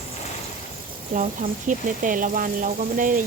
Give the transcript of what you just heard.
เราทำคลิปในแต่ละวันเราก็ไม่ได้